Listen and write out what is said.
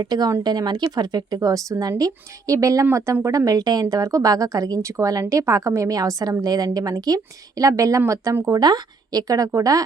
కరెక్ట్గా ఉంటేనే మనకి పర్ఫెక్ట్గా వస్తుందండి. ఈ బెల్లం మొత్తం కూడా మెల్ట్ అయ్యేంత వరకు బాగా కరిగించుకోవాలంటే పాకం ఏమీ అవసరం లేదండి మనకి. ఇలా బెల్లం మొత్తం కూడా ఎక్కడ కూడా.